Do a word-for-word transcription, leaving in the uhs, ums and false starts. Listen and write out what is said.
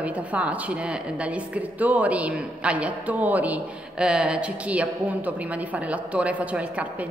Vita facile, dagli scrittori agli attori, eh, c'è chi appunto prima di fare l'attore faceva il carpentiere.